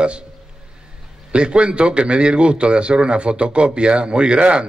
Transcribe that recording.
Les cuento que me di el gusto de hacer una fotocopia muy grande.